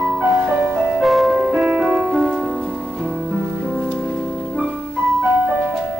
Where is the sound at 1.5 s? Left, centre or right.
Centre.